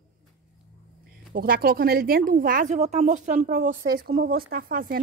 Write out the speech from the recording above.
Vou estar colocando ele dentro de um vaso e eu vou estar mostrando pra vocês como eu vou estar fazendo.